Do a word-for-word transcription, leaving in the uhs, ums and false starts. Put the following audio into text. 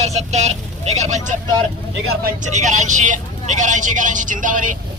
सत्तर, एक हजार पंच्याहत्तर, एक हजार पंच, एक हजार ऐंशी, एक हजार ऐंशी, एक हजार ऐंशी चिंतामणी.